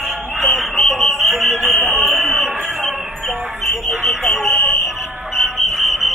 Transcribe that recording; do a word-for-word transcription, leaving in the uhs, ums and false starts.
Putain, putain, comme le deux carré. Putain, comme le deux carré.